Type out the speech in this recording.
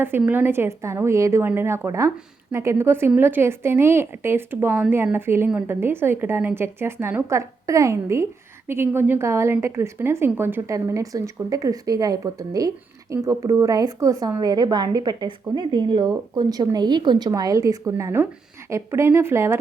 సిమ్లోనే చేస్తాను ఏది వండినా కూడా. నాకు ఎందుకో సిమ్లో చేస్తేనే టేస్ట్ బాగుంది అన్న ఫీలింగ్ ఉంటుంది. సో ఇక్కడ నేను చెక్ చేస్తున్నాను, కరెక్ట్గా అయింది. మీకు ఇంకొంచెం కావాలంటే క్రిస్పీనెస్ ఇంకొంచెం 10 మినిట్స్ ఉంచుకుంటే క్రిస్పీగా అయిపోతుంది. ఇంకొప్పుడు రైస్ కోసం వేరే బాండి పెట్టేసుకొని దీనిలో కొంచెం నెయ్యి, కొంచెం ఆయిల్ తీసుకున్నాను. ఎప్పుడైనా ఫ్లేవర్.